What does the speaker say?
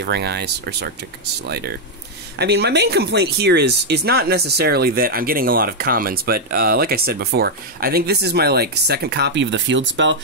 Wavering Eyes, Ursarctic Slider. I mean, my main complaint here is not necessarily that I'm getting a lot of comments, but like I said before, I think this is my, like, second copy of the field spell.